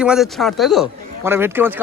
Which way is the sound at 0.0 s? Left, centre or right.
Centre.